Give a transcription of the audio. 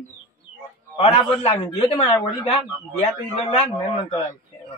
Ora bodla ami diyó de mara boli ba, biya tui lolla, memon tora.